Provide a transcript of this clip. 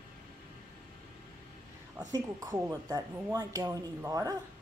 I think we'll call it that. We won't go any lighter.